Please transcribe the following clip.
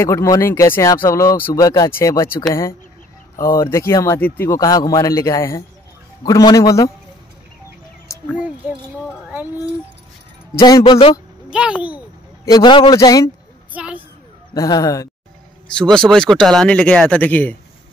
Good morning, कैसे हैं आप सब लोग? सुबह का 6 बज चुके हैं और देखिए हम आदित्य को कहाँ घुमाने लेके आए हैं। गुड मॉर्निंग बोल दो। Good morning. जय हिंद बोल दो। जय हिंद। एक बार बोलो जय हिंद। जय हिंद। सुबह सुबह इसको टहलाने लेके आया था। देखिए।